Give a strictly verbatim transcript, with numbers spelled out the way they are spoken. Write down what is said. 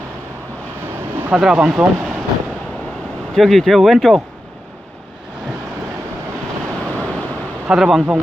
카드라 방송. 저기 제 왼쪽 카드라 방송.